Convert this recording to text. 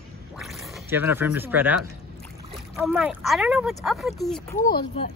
Do you have enough room to spread out? Oh my, I don't know what's up with these pools, but.